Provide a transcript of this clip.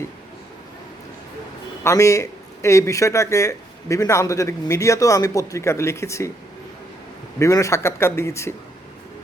আমি এই বিষয়টাকে বিভিন্ন আন্তর্জাতিক মিডিয়াতেও আমি পত্রিকাতে লিখেছি, বিভিন্ন সাক্ষাৎকার দিয়েছি।